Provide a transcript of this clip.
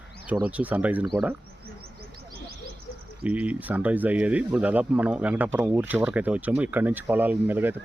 చూడొచ్చు సన్ రైజ్ని కూడా. ఈ సన్ రైజ్ అయ్యేది ఇప్పుడు దాదాపు మనం వెంకటాపురం ఊరు చివరికి అయితే వచ్చాము. ఇక్కడ నుంచి పొలాల మీదగా అయితే.